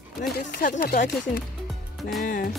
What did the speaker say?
Nanti satu-satu aja sini. Nah.